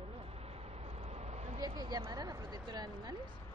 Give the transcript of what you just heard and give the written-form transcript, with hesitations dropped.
¿Habría que llamar a la protectora de animales?